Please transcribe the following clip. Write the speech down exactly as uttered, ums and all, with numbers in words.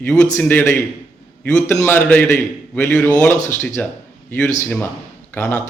യൂത്ത്സിന്റെ ഇടയിൽ, യൂത്തന്മാരുടെ ഇടയിൽ വലിയൊരു ഓളം സൃഷ്ടിച്ച ഈ ഒരു സിനിമ കാണാത്ത.